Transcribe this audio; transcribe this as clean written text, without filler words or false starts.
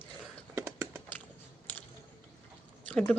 একটু।